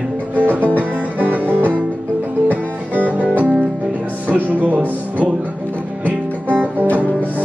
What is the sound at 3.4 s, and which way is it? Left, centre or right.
Music, right.